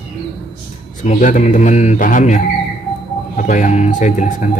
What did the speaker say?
Semoga teman-teman paham ya apa yang saya jelaskan.